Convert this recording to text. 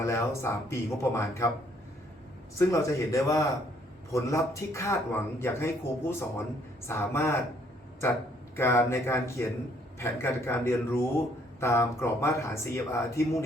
แล้ว 3 ปีงบประมาณครับ ซึ่งเราจะเห็นได้ว่าผลลัพธ์ที่คาดหวังอยากให้ครูผู้สอนสามารถจัดการในการเขียนแผนการจัดการเรียนรู้ตามกรอบมาตรฐาน CEFR ที่มุ่ง